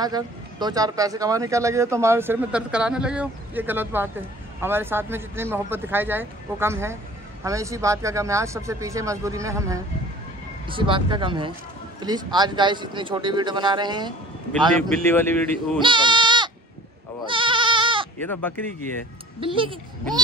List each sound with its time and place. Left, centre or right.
0.0 s speech: centre
15.1 s speech: centre
15.8 s goat: centre
19.4 s speech: centre